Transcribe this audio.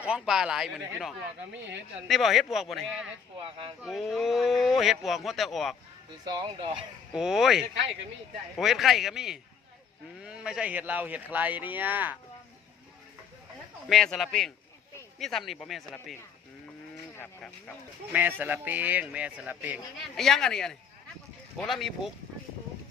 ของปลาหลายมื้อนี้พี่น้อง ปวกก็มีเห็ดอัน นี่บ่เห็ดปวกบ่นี่ แม่เห็ดปวกครับ โอ้เห็ดปวกหัวแต่ออก ที่สองดอก โอ้ย เห็ดไข่ก็มีใจ โอ้เห็ดไข่ก็มีไม่ใช่เห็ดเราเห็ดใครเนี่ย แม่สลับเป้งนี่ทำนี่บ่แม่สลับเป้งครับครับครับแม่สลับเป้งแม่สลับเป้งไอ้ยังอันนี้โอ้แล้วมีผูก